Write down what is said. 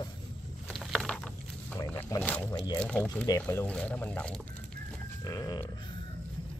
Mày đặt manh động mày về thu xử đẹp mày luôn nữa đó, manh động. Ừ.